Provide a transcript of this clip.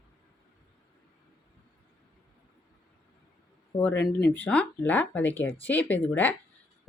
ஒரு 2 நிமிஷம் நல்லா வதக்கியாச்சு. இப்போ இது கூட